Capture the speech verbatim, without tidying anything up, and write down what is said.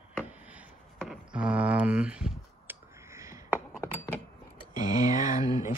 Um, and if